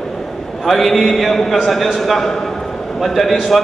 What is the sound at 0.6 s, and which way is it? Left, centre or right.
A man's voice, centre.